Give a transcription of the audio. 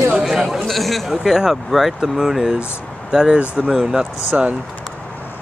Look at how bright the moon is. That is the moon, not the sun.